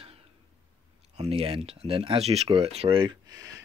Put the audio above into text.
on the end, and then as you screw it through,